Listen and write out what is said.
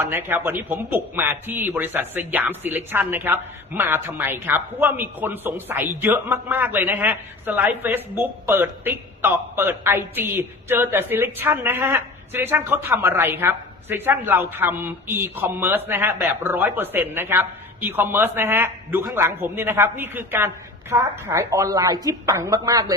นะครับวันนี้ผมบุกมาที่บริษัทสยามซีเล็คชั่นนะครับมาทำไมครับ เพราะว่ามีคนสงสัยเยอะมากๆเลยนะฮะ สไลด์ Facebook เปิด TikTok เปิด IG เจอแต่ Selection นะฮะ Selection เขาทำอะไรครับ Selection เราทำ e-commerce นะฮะแบบ 100%นะครับ e-commerce นะฮะดูข้างหลังผมนี่นะครับ นี่คือการค้าขายออนไลน์ที่ปังมากๆเลย